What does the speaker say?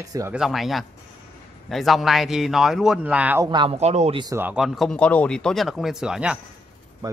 Sửa cái dòng này nha. Đấy, dòng này thì nói luôn là ông nào mà có đồ thì sửa, còn không có đồ thì tốt nhất là không nên sửa nhá. Bởi